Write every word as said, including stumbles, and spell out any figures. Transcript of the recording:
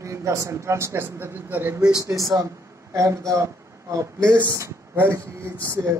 In the central station, that is the railway station, and the uh, place where he is uh,